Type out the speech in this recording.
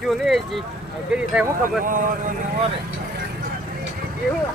થયું નહીં હજી. કેદી થાય શું ખબર? એવું.